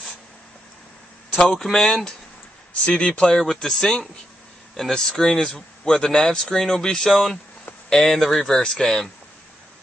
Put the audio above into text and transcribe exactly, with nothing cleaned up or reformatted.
Tow command, C D player with the sync, and the screen is where the nav screen will be shown, and the reverse cam.